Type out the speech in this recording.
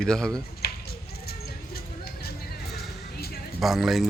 সুবিধা হবে। বাংলা।